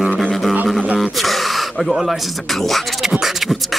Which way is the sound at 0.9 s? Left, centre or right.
Centre.